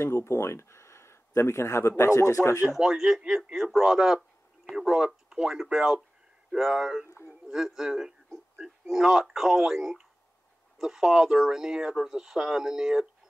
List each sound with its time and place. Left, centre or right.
0.0 s speech: left
2.7 s a man's voice: centre